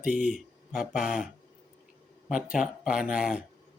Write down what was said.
Pāpā majjapānā.